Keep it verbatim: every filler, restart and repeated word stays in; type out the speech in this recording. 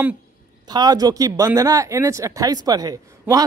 था जो कि बंधना एन एच अट्ठाईस पर है, वहां।